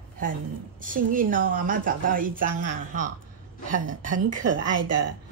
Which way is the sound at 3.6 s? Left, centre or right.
Right.